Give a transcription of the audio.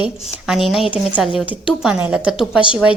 आणि ना इथे मी चालले होते तूप आणायला, तर तुपाशिवाय.